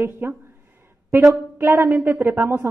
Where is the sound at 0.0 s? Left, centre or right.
Right.